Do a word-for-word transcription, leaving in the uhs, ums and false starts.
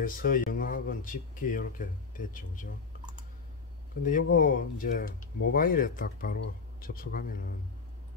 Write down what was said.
그래서 영어학원 집기 이렇게 됐죠, 그죠? 근데 요거 이제 모바일에 딱 바로 접속하면은.